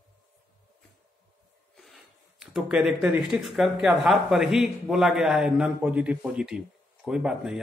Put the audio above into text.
तो characteristics curve के आधार पर ही बोला गया है non positive positive, कोई बात नहीं।